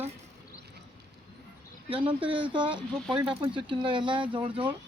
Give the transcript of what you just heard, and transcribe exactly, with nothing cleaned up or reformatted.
यानंतर याचा जो पॉईंट आपण चेक केला, याला जवळजवळ.